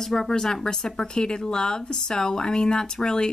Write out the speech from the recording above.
Represent reciprocated love. So, I mean, that's really